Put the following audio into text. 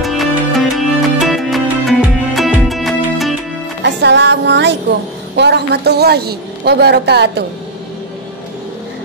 Assalamualaikum warahmatullahi wabarakatuh.